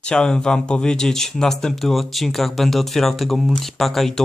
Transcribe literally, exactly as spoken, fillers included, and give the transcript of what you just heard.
Chciałem wam powiedzieć, w następnych odcinkach będę otwierał tego multipaka i to.